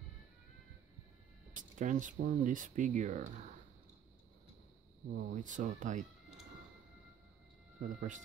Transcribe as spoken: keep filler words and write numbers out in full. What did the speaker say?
Transform this figure. Whoa, it's so tight. So the first